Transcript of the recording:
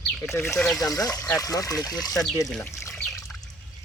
এটার ভিতরে যে আমরা এক মগ লিকুইড সার দিয়ে দিলাম।